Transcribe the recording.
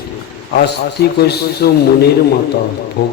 আস্তিকস্য মুনির্মাতা।